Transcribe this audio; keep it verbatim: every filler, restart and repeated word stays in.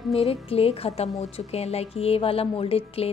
मेरे क्ले ख़त्म हो चुके हैं, लाइक ये वाला मोल्डेड क्ले।